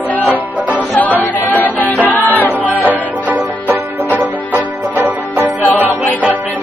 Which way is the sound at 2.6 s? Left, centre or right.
Right.